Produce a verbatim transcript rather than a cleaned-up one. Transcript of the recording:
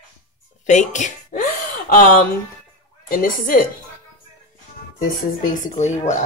Fake. Um, and this is it. This is basically what I